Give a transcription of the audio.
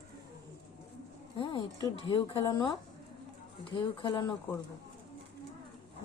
হ্যাঁ, একটু ঢেউ খেলানো করব।